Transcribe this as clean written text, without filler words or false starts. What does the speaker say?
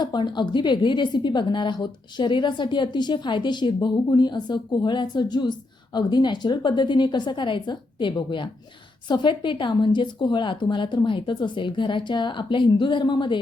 आपण अगदी वेगळी रेसिपी बघणार आहोत. शरीरासाठी अतिशय फायदेशीर बहुगुणी असं कोहळ्याचं ज्यूस अगदी नॅचरल पद्धतीने कसं करायचं ते बघूया. सफेद पेटा म्हणजेच कोहळा तुम्हाला तर माहीतच असेल. घराच्या आपल्या हिंदू धर्मामध्ये.